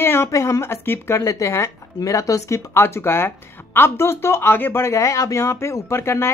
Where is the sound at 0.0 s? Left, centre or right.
Left.